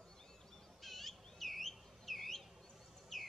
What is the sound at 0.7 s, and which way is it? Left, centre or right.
Bird, centre.